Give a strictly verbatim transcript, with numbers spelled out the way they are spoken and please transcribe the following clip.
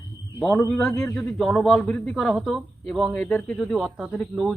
বন বিভাগের যদি জনবল বৃদ্ধি করা হতো এবং এদেরকে যদি অত্যাধুনিক নৌ।